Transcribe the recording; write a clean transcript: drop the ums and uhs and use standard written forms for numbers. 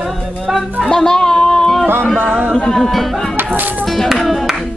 Bam, bam. Bam, bam.